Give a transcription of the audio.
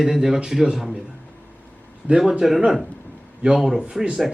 대한 제가 줄여서 합니다. 네 번째로는 영어로 free sex.